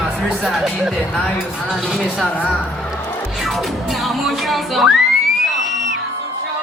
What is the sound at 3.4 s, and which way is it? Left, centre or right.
Speech, centre.